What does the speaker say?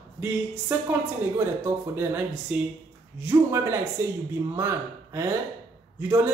The second thing again wey dem talk for there na be say you wey be like say you be man, eh? You dey only.